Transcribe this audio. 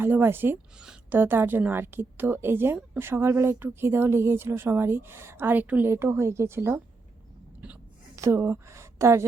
ভালোবাসি, তো তার জন্য আর কি। তো এই যে সকালবেলা একটু খিদেও লেগেছিলো সবারই, আর একটু লেটও হয়ে গেছিলো, তো তার।